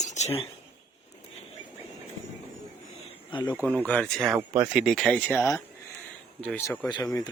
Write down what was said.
છે. આ લોકોનું ઘર છે, આ ઉપરથી દેખાય છે, આ જોઈ શકો છો મિત્રો.